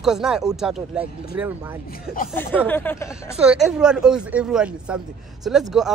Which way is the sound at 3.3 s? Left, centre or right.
Centre.